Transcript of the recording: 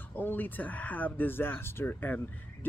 only to have disaster and